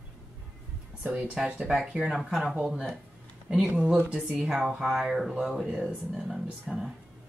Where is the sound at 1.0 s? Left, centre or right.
Right.